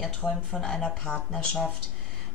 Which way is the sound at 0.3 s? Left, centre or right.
Centre.